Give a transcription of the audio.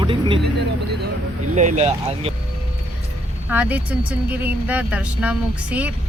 ಇಲ್ಲ ಇಲ್ಲ, ಹಂಗೆ. ಆದಿಚುಂಚನಗಿರಿಯಿಂದ ದರ್ಶನ ಮುಗಿಸಿ.